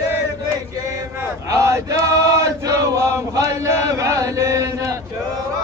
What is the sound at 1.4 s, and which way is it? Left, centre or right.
Chant, right.